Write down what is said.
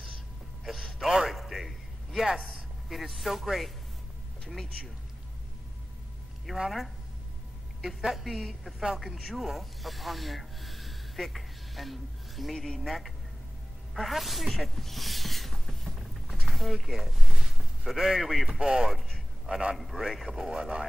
Historic day. Yes, it is so great to meet you. Your Honor, if that be the Falcon Jewel upon your thick and meaty neck, perhaps we should take it. Today we forge an unbreakable alliance.